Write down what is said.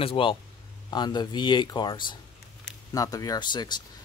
As well on the V8 cars, not the VR6.